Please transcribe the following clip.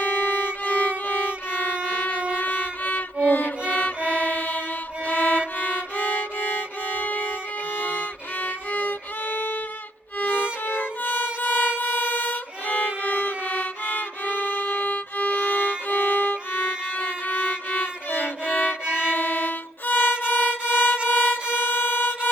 (no speech)